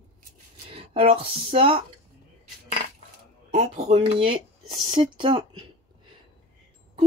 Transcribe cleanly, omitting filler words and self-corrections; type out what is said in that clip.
Alors ça, en premier, c'est un